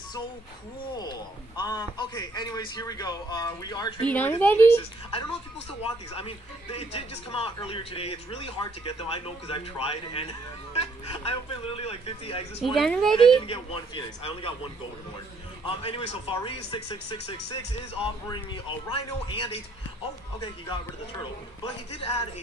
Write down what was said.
So cool. Okay, anyways, here we go. We are trading away the Phoenixes. I don't know if people still want these. I mean, it did just come out earlier today. It's really hard to get them. I know because I've tried, and I opened literally like 50 eggs this morning, and I didn't get one Phoenix. I only got one gold horn. Anyway, so Fariz 66666 is offering me a rhino and a... Oh, okay, he got rid of the turtle. But he did add a